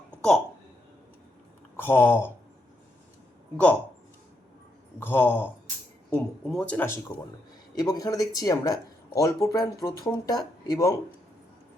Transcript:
ক, খ, গ, ঘ, উম। উম হচ্ছে নাসিক্য বর্ণ। এবং এখানে দেখছি আমরা অল্পপ্রাণ প্রথমটা এবং